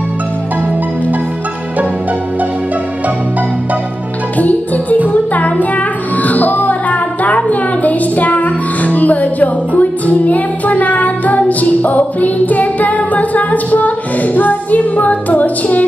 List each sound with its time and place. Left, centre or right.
4.4 s music: left